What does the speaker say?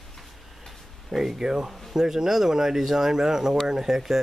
There you go. There's another one I designed, but I don't know where in the heck that